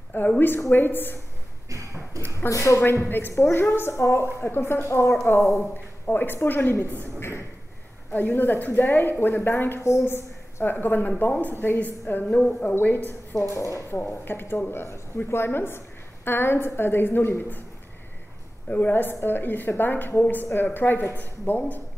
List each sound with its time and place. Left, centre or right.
0.4 s a woman's voice: left
1.7 s a sound: right
2.5 s speech: left
3.1 s a woman's voice: left
6.0 s a woman's voice: left
7.2 s a sound: left
8.1 s a woman's voice: left
12.4 s a woman's voice: centre
12.8 s a woman's voice: left
13.6 s speech: left
13.8 s a woman's voice: left
18.7 s a woman's voice: left